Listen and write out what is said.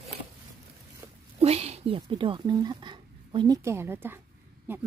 อุ้ย เหยียบไปดอกนึงละ โอ้ย นี่แก่แล้วจ้ะ เนี่ย